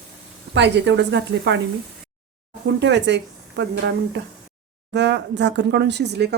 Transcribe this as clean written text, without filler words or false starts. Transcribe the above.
पाहिजे तेवढंच घातले पाणी मी. झाकून ठेवायचं एक 15 मिनटं. आता झाकण काढून शिजले का?